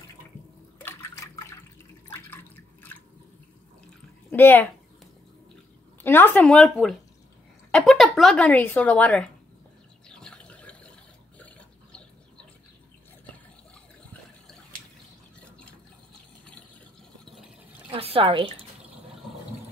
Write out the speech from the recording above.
There. And now some whirlpool. I put the plug underneath so the water. Oh, sorry.